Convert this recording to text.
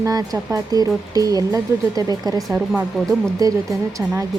ಚಪಾತಿ, ರೊಟ್ಟಿ ಎಲ್ಲದ್ರ ಜೊತೆ ಬೇಕಾದ್ರೆ ಸರ್ವ್ ಮಾಡ್ಬೋದು. ಮುದ್ದೆ ಜೊತೆನೂ ಚೆನ್ನಾಗಿ.